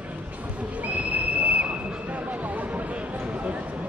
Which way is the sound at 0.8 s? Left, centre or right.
Right.